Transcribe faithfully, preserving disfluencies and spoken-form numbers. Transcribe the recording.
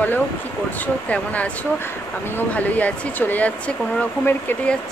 বলো কি করছো, কেমন আছো? আমিও ভালোই আছি, চলে যাচ্ছে কোনো রকমের, কেটে যাচ্ছে।